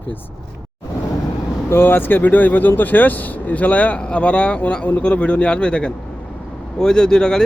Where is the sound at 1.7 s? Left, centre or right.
Left.